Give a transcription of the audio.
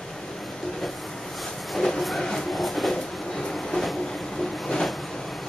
(no speech)